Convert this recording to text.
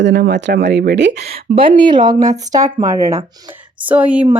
ಅದನ್ನು ಮಾತ್ರ ಮರಿಬೇಡಿ. ಬನ್ನಿ, ವ್ಲಾಗ್ನ ಸ್ಟಾರ್ಟ್ ಮಾಡೋಣ. ಸೊ ಈ